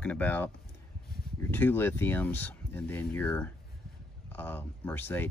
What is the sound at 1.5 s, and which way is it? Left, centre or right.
Speech, centre.